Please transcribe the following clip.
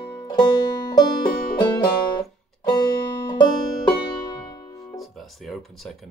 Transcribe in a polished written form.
So that's the open second.